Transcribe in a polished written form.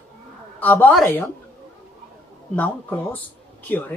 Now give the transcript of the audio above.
Abar aiyón noun clause kiyóre.